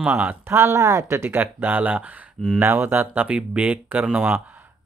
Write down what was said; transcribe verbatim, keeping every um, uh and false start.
තල ඇට ටිකක් දාලා නැවතත් අපි බේක් කරනවා.